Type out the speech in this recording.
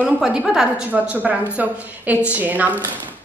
Con un po' di patate ci faccio pranzo e cena.